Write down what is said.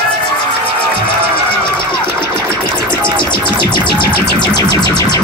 (no speech)